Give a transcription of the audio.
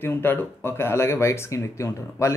ఉంటాడు, అలాగే white skin వ్యక్తి ఉంటాడు. వాళ్ళు.